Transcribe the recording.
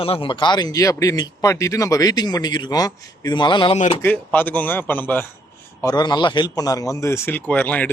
ஆனால் நம்ம கார் இங்கேயே அப்படியே நிப்பாட்டிட்டு நம்ம வெயிட்டிங் பண்ணிக்கிட்டு இருக்கோம். இது மழை நிலமை இருக்குது, பார்த்துக்கோங்க. இப்போ நம்ம அவர் வேறு நல்லா ஹெல்ப் பண்ணாருங்க, வந்து சில்க் ஒயர்லாம் எடுத்து.